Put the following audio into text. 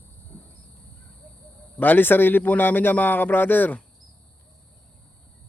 Bali sarili po namin yan mga kabrother.